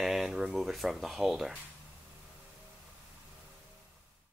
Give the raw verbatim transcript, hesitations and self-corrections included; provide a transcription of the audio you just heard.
And remove it from the holder.